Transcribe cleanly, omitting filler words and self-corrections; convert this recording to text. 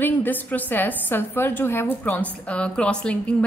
During this process sulphur जो है वो क्रॉस लिंकिंग।